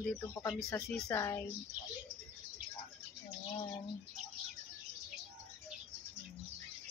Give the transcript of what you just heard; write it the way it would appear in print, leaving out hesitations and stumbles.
Dito po kami sa seaside. Ayan.